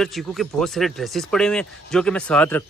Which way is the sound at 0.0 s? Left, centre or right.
Centre.